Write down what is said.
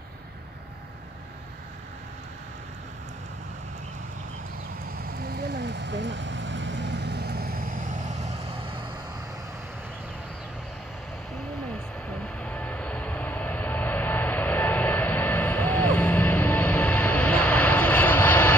Liab no ntev no. Lub no.